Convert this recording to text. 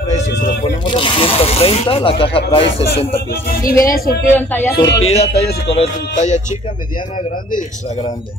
Precio, se lo ponemos en 130, la caja trae 60 piezas. Y viene surtido en tallas. Surtida, tallas y colores, talla chica, mediana, grande y extra grande.